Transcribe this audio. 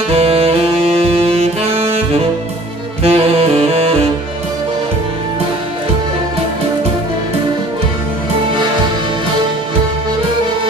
(no speech)